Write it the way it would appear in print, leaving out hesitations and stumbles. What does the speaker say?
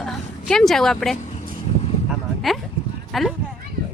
કેમ જવું આપણે? હે, હાલો.